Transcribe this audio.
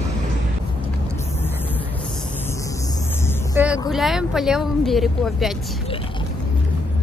Гуляем по левому берегу опять.